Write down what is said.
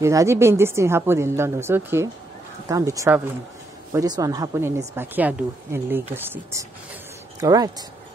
You know, I did been this thing happened in London. It's okay. You can't be traveling. But this one happened in his backyard though, in Lagos State. All right.